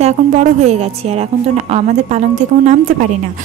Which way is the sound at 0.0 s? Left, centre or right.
Right.